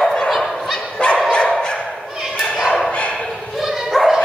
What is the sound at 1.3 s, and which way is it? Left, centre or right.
Dog, left.